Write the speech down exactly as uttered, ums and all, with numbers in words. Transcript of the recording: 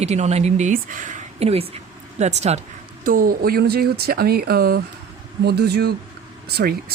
Eighteen or nineteen days. Anyways, let's start. তো ওই অনুযায়ী হচ্ছে আমি আহ, মধ্যযুগ, সরি।